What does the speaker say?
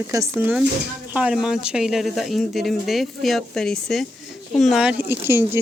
Markasının harman çayları da indirimde. Fiyatları ise bunlar ikinci.